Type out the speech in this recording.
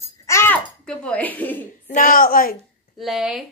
Ow! Good boy. Now, like, lay.